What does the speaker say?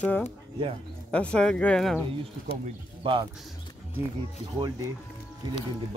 So Yeah. That's how it going on. They used to come with bags, dig it the whole day, fill it in the